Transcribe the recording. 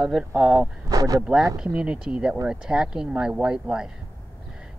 Of it all were the black community that were attacking my white life.